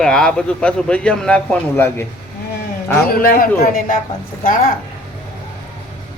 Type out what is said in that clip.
આ બધું પાછું ભજીયામાં નાખવાનું લાગે. આ હું લીલું લસણ નાખ્યું? ખાંડી નાખવાનું છે, ધાણા.